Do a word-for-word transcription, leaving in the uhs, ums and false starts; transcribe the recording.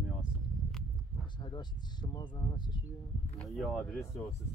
هستم. شما زحمت کشیدین. یه آدرس.